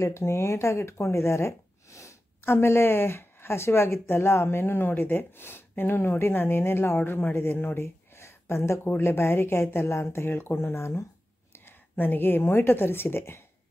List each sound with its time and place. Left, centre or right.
0.0 s speech: left
2.4 s speech: left
11.5 s a woman's voice: left